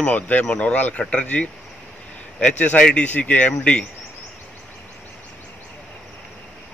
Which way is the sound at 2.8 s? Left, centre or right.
Centre.